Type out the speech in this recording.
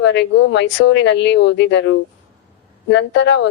ವರೆಗೂ ಮೈಸೂರಿನಲ್ಲಿ ಓದಿದರು. ನಂತರ.